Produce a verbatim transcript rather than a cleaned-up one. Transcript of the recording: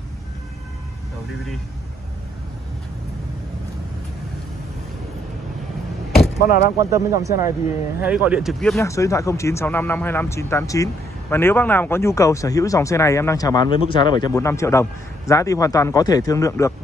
Đầu đê vê đê. Bác nào đang quan tâm đến dòng xe này thì hãy gọi điện trực tiếp nhé, số điện thoại không chín sáu năm năm hai năm chín tám chín. Và nếu bác nào có nhu cầu sở hữu dòng xe này, em đang chào bán với mức giá là bảy trăm bốn mươi lăm triệu đồng. Giá thì hoàn toàn có thể thương lượng được.